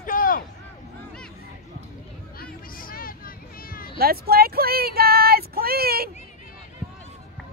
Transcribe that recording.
Go! Let's play clean, guys. Clean.